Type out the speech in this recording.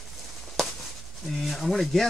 And I'm going to guess.